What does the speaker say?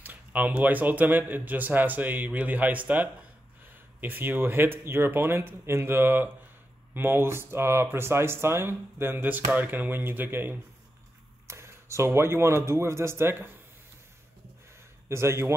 Blue Eyes Ultimate, it just has a really high stat. If you hit your opponent in the most precise time, then this card can win you the game. So what you want to do with this deck is that you